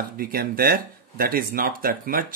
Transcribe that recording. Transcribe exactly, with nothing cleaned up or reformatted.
Became there, that is not that much.